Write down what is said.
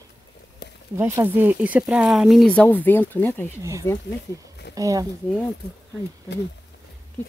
Vai fazer... Isso é pra amenizar o vento, né, Thaís? O vento, né, filho? É. O vento. Aí, tá vendo? O que que